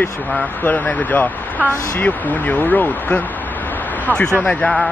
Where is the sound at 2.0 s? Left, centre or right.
Left.